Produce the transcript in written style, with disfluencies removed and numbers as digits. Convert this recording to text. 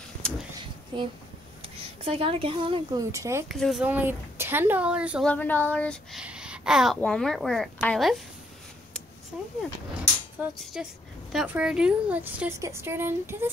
See, because I got a gallon of glue today, because it was only $10, $11 at Walmart where I live. So yeah, so let's just, without further ado, let's just get straight into this.